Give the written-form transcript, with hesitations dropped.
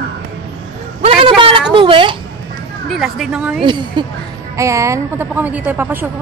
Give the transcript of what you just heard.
Wala ka na balak umuwi? Hindi, last day na ngayon. Ayan, punta po kami dito. Ipapasyal ko.